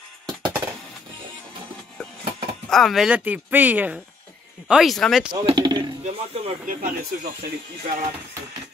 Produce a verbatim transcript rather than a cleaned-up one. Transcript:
Ah, mais là, t'es pire. Oh, il se remet. Non, mais j'ai fait vraiment comme un vrai paresseux, genre, j'allais hyper lent.